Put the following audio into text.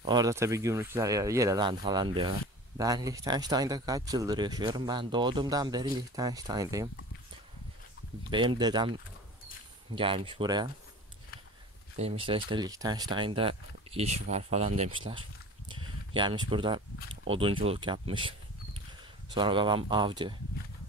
Orada tabii gümrükçüler ya yere lan falan diyorlar. Ben Liechtenstein'da kaç yıldır yaşıyorum? Ben doğduğumdan beri Liechtenstein'dayım. Benim dedem gelmiş buraya. Demişler işte Liechtenstein'da iş var falan demişler. Gelmiş burada odunculuk yapmış. Sonra babam avcı.